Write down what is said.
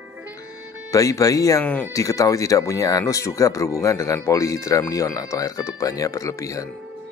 Bayi-bayi yang diketahui tidak punya anus juga berhubungan dengan polihidramnion atau air ketubannya berlebihan.